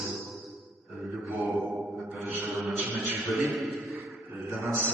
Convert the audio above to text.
Любов ми пережили на Меджугорі. Для нас.